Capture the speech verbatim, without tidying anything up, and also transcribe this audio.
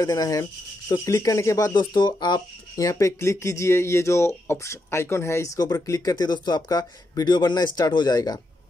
देना है। तो क्लिक करने के बाद दोस्तों आप यहाँ पे क्लिक कीजिए, ये जो ऑप्शन आइकन है इसके ऊपर क्लिक करते दोस्तों आपका वीडियो बनना स्टार्ट हो जाएगा।